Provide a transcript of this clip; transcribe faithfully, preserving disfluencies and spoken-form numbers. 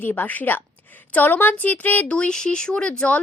বাসীরা। চলমান চিত্রে দুই শিশুর জল।